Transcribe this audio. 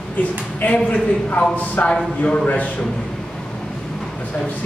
Is everything outside your resume. Because I've